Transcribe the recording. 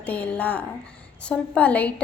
ಇಲ್ಲ, ಸ್ವಲ್ಪ ಲೈಟ್.